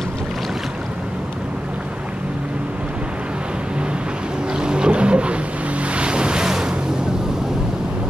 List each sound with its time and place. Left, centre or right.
4.6 s ocean: right